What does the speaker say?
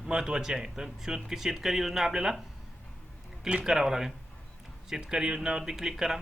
महत्त्वाची आहे. तर शेतकरी योजना आपल्याला क्लिक करावं लागेल. शेतकरी योजनावरती क्लिक करा.